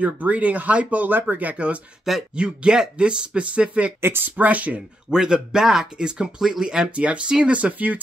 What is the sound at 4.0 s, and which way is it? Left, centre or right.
Speech, right.